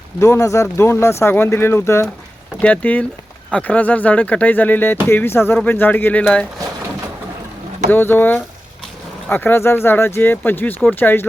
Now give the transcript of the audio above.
2002ला सागवान दिलेलं होतं. त्यातील 11,000 झाडं कटाई झालेली आहेत. 23,000 रुपये झाड गेलेलं आहे. जवळजवळ 11,000 झाडाचे 25 कोटी 40.